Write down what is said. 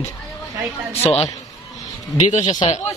So, dito siya sa